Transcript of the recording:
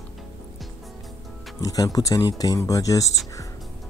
You can put anything, but just